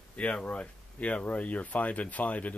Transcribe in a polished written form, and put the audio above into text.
Yeah, right. Yeah, right. You're 5-5 in